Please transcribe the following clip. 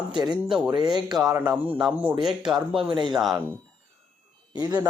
தெரிந்த ஒரே காரணம் நம்முடைய கர்ம வினைதான். இது.